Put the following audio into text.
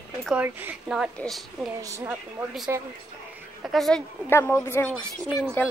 Record, not this, there's not Mobizen. Because the Mobizen was being